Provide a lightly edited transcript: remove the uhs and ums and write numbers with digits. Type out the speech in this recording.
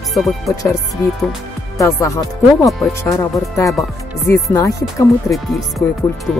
Гіпсових печер світу та загадкова печера Вертеба зі знахідками трипільської культури.